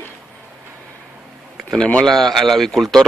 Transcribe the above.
Tenemos al avicultor.